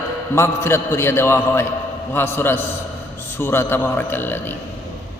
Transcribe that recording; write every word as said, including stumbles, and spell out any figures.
মাগফিরাত করিয়া দেওয়া হয়। উহা সূরা সূরা তাবারাকাল্লাযী।